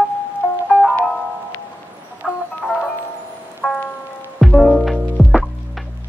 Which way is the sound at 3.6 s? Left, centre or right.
Centre.